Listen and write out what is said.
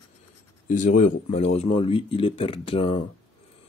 Et 0 héros. Malheureusement, lui, il est perdant.